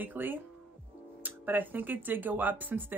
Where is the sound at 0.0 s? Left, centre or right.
Right.